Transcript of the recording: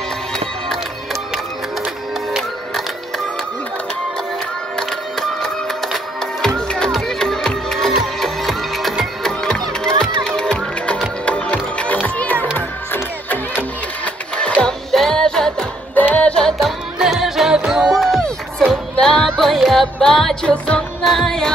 Там, де же, там, де же, там, де же вю, сонна, бо я бачу, сонна я.